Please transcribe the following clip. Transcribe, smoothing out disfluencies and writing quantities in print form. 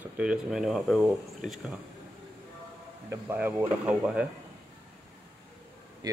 सकते हो जैसे मैंने वहाँ पे वो फ्रिज का डब्बा है वो रखा हुआ है। ये।